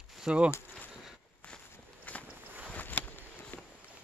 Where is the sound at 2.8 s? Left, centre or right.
Left.